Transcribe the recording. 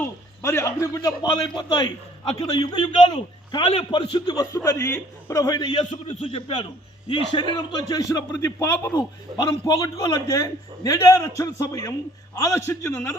మరి అగ్నిగుండం పాలైపోతాయి. అక్కడ యుగ యుగాలు కాలే పరిస్థితి వస్తుందని ప్రభు అయిన యేసుక్రీస్తు చెప్పాడు. ఈ శరీరంతో చేసిన ప్రతి పాపము మనం పోగొట్టుకోవాలంటే నేడే రక్షణ సమయం. ఆలోచించిన.